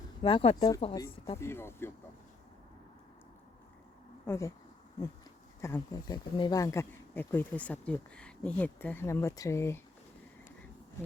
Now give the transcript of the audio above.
Hva koster for stopp? 488. โอเคถามก็ไม่ว่างค่ะแต่คุยโทรศัพท์อยู่ นี่เห็ดนะ number 3.